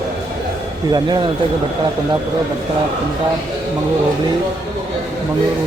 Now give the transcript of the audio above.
ಈಗ 12:45ಕ್ಕೆ ಭಟ್ಕಳ ಕುಂದಾಪುರ, ಭಟ್ಕಳ ಕುಮಟಾ, ಮಂಗಳೂರು ಹುಬ್ಳಿ, ಮಂಗಳೂರು.